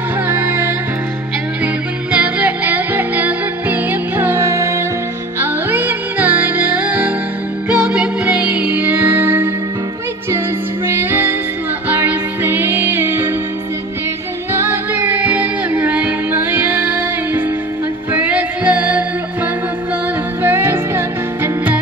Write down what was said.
Heart, and we will never, ever, ever be apart. Are we united? 'Cause we're playing. We're just friends. What are you saying? Said there's another look right in my eyes. My first love broke my heart for the first time, and I.